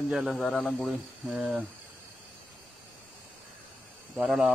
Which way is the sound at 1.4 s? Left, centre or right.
Centre.